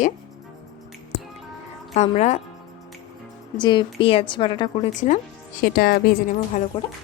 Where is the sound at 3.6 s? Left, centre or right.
Centre.